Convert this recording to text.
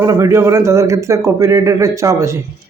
আমরা ভিডিও বানাই তাদের ক্ষেত্রে কপিরাইটের একটা চাপ আছে।